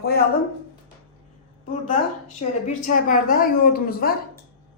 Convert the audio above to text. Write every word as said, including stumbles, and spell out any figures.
Koyalım. Burada şöyle bir çay bardağı yoğurdumuz var.